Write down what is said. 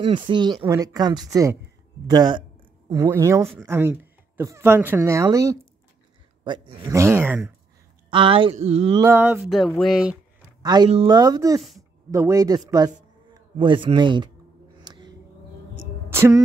And see when it comes to the wheels, I mean, the functionality. But man, I love the way this bus was made. To